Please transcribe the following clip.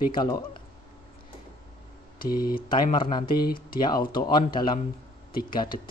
Tapi kalau di timer nanti dia auto on dalam 3 detik.